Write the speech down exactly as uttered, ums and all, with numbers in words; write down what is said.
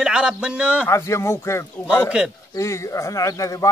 العرب منه؟ عافية موكب. موكب. اي إحنا عندنا.